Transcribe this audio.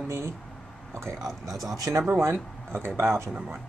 Me. Okay, that's option number one. Okay, bye option number one.